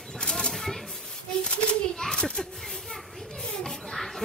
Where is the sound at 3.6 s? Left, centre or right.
Centre.